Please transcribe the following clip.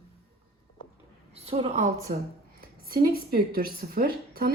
Soru 6. Sin x büyüktür 0, tan.